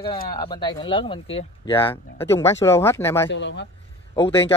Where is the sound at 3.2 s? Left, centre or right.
Left.